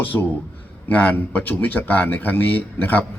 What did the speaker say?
สู่งานประชุมวิชาการในครั้งนี้นะครับ